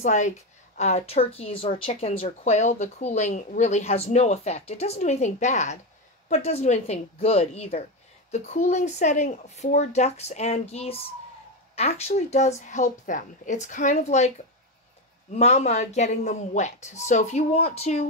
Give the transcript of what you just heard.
Like turkeys or chickens or quail, the cooling really has no effect. It doesn't do anything bad, but it doesn't do anything good either. The cooling setting for ducks and geese actually does help them. It's kind of like mama getting them wet. So if you want to